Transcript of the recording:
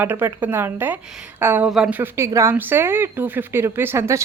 Order పెట్టుకుందాం అంటే 150 గ్రామ్సే 250 rupees అంతా.